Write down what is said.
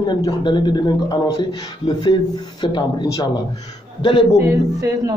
Leen jox délai te dinañ ko annoncé le 16 septembre, incha Allah. Délai boobu. 16.